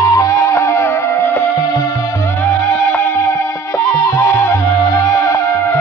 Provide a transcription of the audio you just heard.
(no speech)